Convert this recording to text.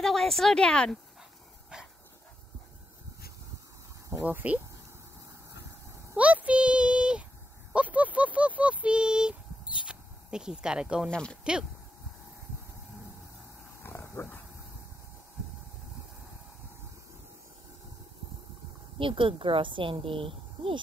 Don't want to slow down. Wolfie? Wolfie! Woof, woof, woof, woof, Wolfie! I think he's got to go number 2. You good girl, Cindy. You're